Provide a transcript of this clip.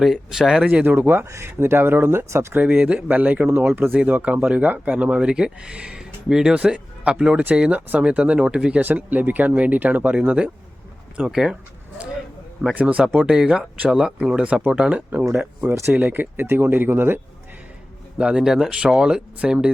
Share ചെയ്ത് കൊടുക്കുക. എന്നിട്ട് അവരോടൊന്ന് സബ്സ്ക്രൈബ് ചെയ്ത് ബെല്ലൈക്കൺ ഒന്ന് ഓൾ പ്രസ് ചെയ്ത് വെക്കാൻ പറയുക. കാരണം അവർക്ക് വീഡിയോസ് അപ്ലോഡ് ചെയ്യുന്ന സമയത്ത് തന്നെ നോട്ടിഫിക്കേഷൻ ലഭിക്കാൻ വേണ്ടിയിട്ടാണ് പറയുന്നത്. Okay, maximum support ചെയ്യുക. ഇൻഷാല്ലാ നിങ്ങളുടെ സപ്പോർട്ടാണ് നിങ്ങളുടെ ഉയർച്ചയിലേക്ക് എത്തിക്കൊണ്ടിരിക്കുന്നത്. അതിന്റെ തന്നെ ഷോള് സെയിം.